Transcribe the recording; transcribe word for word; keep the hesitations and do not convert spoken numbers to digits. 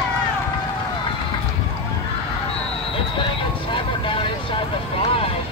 It's going to get tackled down inside the five.